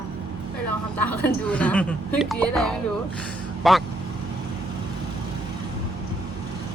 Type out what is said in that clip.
ไปลองทำตามกันดูนะ เมื่อกี้อะไรไม่รู้ ปัง